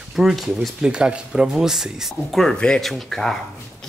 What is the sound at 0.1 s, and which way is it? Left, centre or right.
Speech, centre.